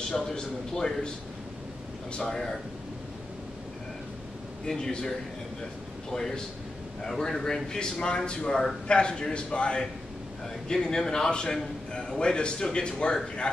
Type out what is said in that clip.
Shelters and employers, I'm sorry, our end user and the employers. We're going to bring peace of mind to our passengers by giving them an option, a way to still get to work.